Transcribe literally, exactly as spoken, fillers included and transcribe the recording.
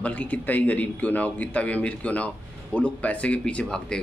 बल्कि कितना ही गरीब क्यों ना हो, कितना भी अमीर क्यों ना हो, वो लोग पैसे के पीछे भागते हैं।